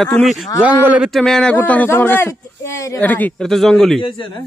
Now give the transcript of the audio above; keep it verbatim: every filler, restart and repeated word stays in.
তুমি জঙ্গলের ভিতরে মেয়ে না ঘুরতাছো, তোমার কাছে এটা কি? এটা তো জঙ্গলই।